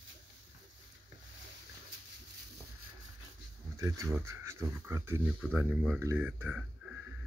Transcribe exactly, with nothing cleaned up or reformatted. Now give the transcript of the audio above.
Вот эти вот, чтобы коты никуда не могли это.